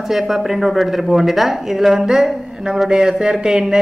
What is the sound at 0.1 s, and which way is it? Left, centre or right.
A woman's voice, centre.